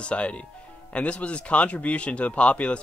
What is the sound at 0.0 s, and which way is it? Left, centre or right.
Speech, left.